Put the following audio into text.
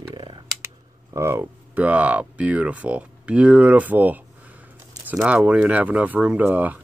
Yeah. Oh, God, beautiful. Beautiful. So now I won't even have enough room to